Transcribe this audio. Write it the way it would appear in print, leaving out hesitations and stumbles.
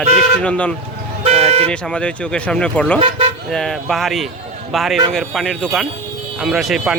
দৃষ্টিনন্দন জিনিস আমাদের চোখের সামনে পড়লো, বাহারি বাহারি রঙের পানের দোকান। আমরা সেই পান।